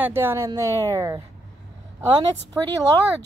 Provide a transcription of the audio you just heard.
Down in there. Oh, and it's pretty large.